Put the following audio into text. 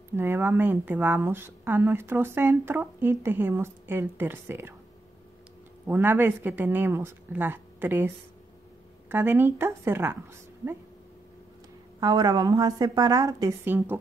Nuevamente vamos a nuestro centro y tejemos el tercero. Una vez que tenemos las tres cadenitas, cerramos, ¿ve? Ahora vamos a separar de 5